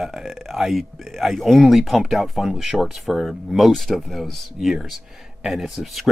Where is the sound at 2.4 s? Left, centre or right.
Centre.